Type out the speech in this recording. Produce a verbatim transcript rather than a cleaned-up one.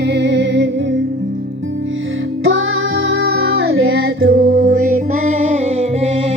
Порятуй мене.